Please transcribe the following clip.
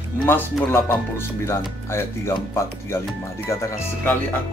Mazmur 89 ayat 34-35 dikatakan, sekali aku